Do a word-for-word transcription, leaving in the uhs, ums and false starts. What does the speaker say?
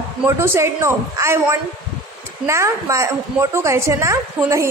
Motu said, "No, I won't." ના, મોટું કહે છે, ના, હું નહીં.